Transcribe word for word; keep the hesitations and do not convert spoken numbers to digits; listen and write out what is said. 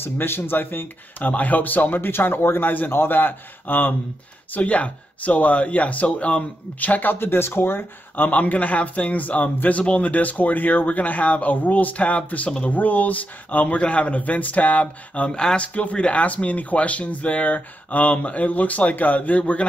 Submissions, I think. Um, I hope so. I'm gonna be trying to organize it and all that. Um, so yeah. So uh, yeah. So um, check out the Discord. Um, I'm gonna have things um, visible in the Discord here. We're gonna have a rules tab for some of the rules. Um, we're gonna have an events tab. Um, ask, feel free to ask me any questions there. Um, it looks like uh, there, we're gonna